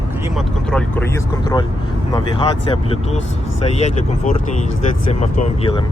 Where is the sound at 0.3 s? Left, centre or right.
Centre.